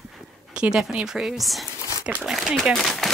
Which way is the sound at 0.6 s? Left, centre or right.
Centre.